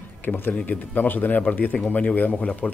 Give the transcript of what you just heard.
Que vamos a tener a partir de este convenio que damos con las puertas.